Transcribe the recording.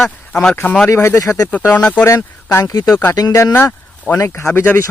আমার খামারি ভাইদের সাথে প্রতারণা করেন, কাঙ্ক্ষিত কাটিং দেন না, অনেক হাবিজাবি।